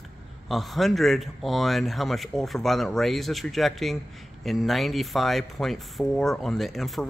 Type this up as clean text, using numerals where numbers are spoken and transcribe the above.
100 on how much ultraviolet rays it's rejecting, and 95.4 on the infrared.